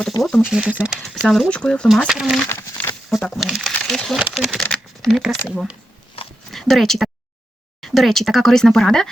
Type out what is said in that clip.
Потекло, тому що я це все писала ручкою, фломастерами. Отак у мене вийшло це некрасиво. До речі, така корисна порада.